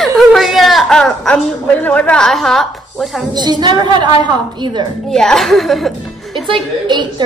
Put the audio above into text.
We're gonna order IHOP. What time is it? She's never had IHOP either. Yeah. It's like 8:30.